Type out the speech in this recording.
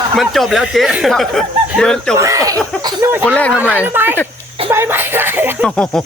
มันจบแล้วเจ๊ เจ๊มันจบแล้ว คนแรกทำอะไร ใบไม้ โอ้โห